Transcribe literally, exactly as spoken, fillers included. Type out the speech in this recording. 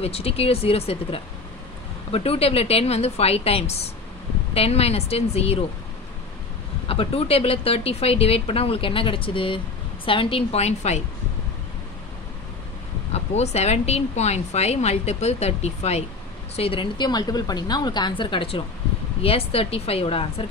வச்சுட்டு கீழே ஜீரோ சேர்த்துக்கிறேன். அப்போ டூ டேபிளில் டென் வந்து five times, ten minus ten zero. அப்போ டூ டேபிளில் thirty five divide பண்ணால் உங்களுக்கு என்ன கிடச்சிது? Seventeen point five. அப்போது seventeen point five multiple thirty five. So இது ரெண்டுத்தையும் மல்டிபிள் பண்ணிங்கன்னா உங்களுக்கு ஆன்சர் கிடச்சிரும். S thirty ஃபைவோட answer.